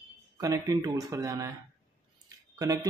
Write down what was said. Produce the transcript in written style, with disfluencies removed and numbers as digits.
Connecting tools पर जाना है। कनेक्टिंग।